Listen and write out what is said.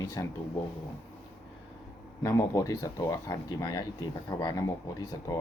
Samijjhantu vo. Namo bodhisatto āgantimāya iti bhagavā. Namo bodhisatto